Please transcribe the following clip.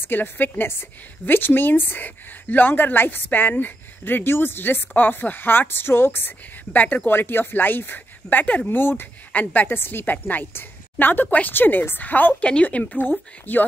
Fitness, which means longer lifespan, reduced risk of heart strokes, better quality of life, better mood, and better sleep at night. Now the question is, how can you improve your